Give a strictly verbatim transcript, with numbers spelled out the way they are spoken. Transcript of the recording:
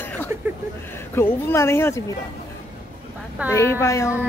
그리고 오 분 만에 헤어집니다. 내일 봐요.